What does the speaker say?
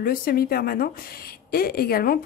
Le semi-permanent et également.